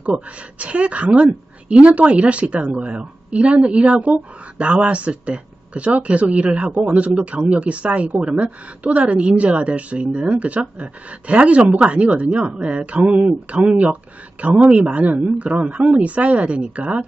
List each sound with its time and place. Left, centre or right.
0.0 s a woman's voice: right